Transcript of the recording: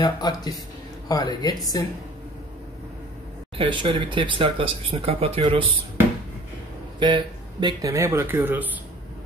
Aktif hale geçsin. Evet, şöyle bir tepsi arkadaşlar, üstünü kapatıyoruz ve beklemeye bırakıyoruz.